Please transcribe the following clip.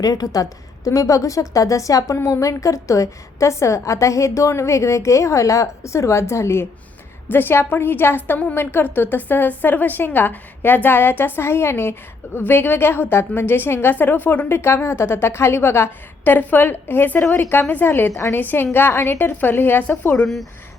होतात. तुम्ही बघू शकता, जसे आपण मुवमेंट करतोय तसं आता हे दोन वेगवेगळे व्हायला सुरुवात झाली आहे. जशी आपण ही जास्त मुवमेंट करतो तसं सर्व शेंगा या जाळ्याच्या सहाय्याने वेगवेगळ्या होतात, म्हणजे शेंगा सर्व फोडून रिकाम्या होतात. आता खाली बघा, टरफल हे सर्व रिकामे झालेत आणि शेंगा आणि टरफल हे असं फोडून.